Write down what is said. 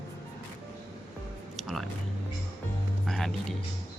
อร่อยไหม อาหารดีๆ